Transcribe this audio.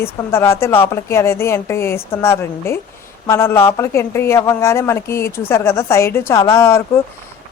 తీసుకున్న తర్వాత లోపలికి అనేది ఎంట్రీ ఇస్తున్నారండి. మనం లోపలికి ఎంట్రీ అవ్వగానే మనకి చూసారు కదా, సైడ్ చాలా వరకు.